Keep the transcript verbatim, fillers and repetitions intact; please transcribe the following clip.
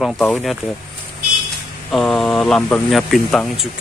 Kurang tahu, ini ada uh, lambangnya bintang juga.